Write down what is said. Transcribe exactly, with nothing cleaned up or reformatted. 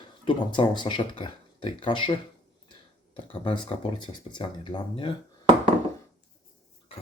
Tu mam całą saszetkę tej kaszy. Taka męska porcja specjalnie dla mnie.